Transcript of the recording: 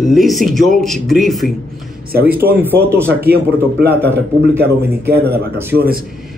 Lizzie George Griffin se ha visto en fotos aquí en Puerto Plata, República Dominicana, de vacaciones.